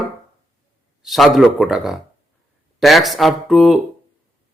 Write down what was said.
7 লক্ষ টাকা। Tax up to.